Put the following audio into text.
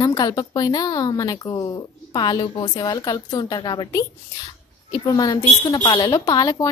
మనం కలపకపోయినా మనకు పాలు పోసే వాళ్ళు కలుపుతూ ఉంటారు కాబట్టి ఇప్పుడు మనం తీసుకున్న పాలలో పాల